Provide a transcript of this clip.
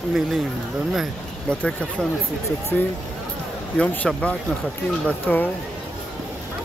מילים, באמת, בתי קפה מפוצצים, יום שבת מחכים בתור.